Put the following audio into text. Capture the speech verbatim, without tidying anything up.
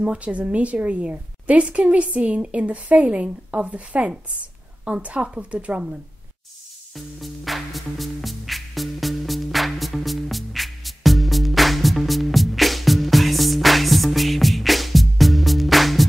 Much as a metre a year. This can be seen in the failing of the fence on top of the drumlin. Ice, ice, baby.